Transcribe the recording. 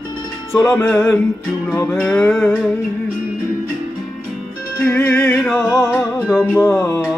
Solamente una vez y nada más.